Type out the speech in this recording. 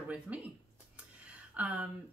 With me.